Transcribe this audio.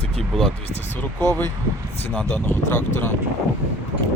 Такий була 240. Ціна даного трактора.